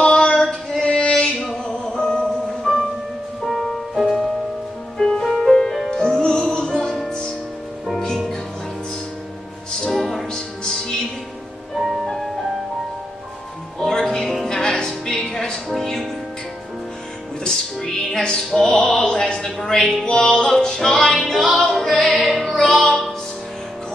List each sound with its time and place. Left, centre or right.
0.0 s a sound: left
0.8 s a sound: left
1.6 s music: left
2.2 s music: centre
4.9 s music: centre
5.6 s music: centre
9.8 s music: centre
10.3 s music: centre
11.7 s music: centre
13.7 s music: centre
17.4 s music: centre
19.0 s a sound: left
20.1 s music: centre